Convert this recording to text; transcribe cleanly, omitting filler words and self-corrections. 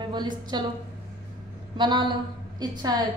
बोली चलो बना लो, इच्छा है।